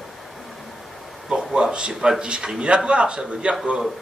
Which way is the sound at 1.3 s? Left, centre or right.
Right.